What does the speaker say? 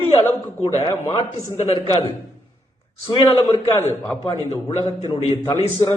அளவுக்கு கூட மாற்று சிந்தனை இருக்காது, சுயநலம் இருக்காது. பாப்பா, நீ இந்த உலகத்தினுடைய தலை சிறந்த.